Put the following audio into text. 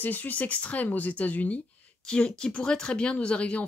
Processus extrême aux États-Unis qui pourrait très bien nous arriver en